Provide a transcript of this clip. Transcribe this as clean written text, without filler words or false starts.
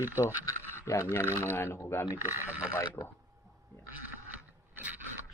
Dito. Yan yung mga ano ko gamit ko sa pagbabike ko. Yan.